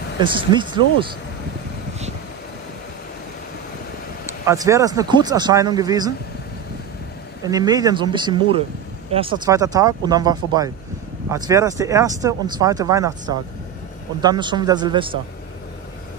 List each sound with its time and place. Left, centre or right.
0.2 s speech: centre
4.5 s speech: centre
7.4 s speech: centre